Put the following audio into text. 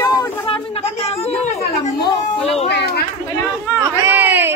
Maraming nakatago. Alam mo, walang pera. Kaya nga. Okay.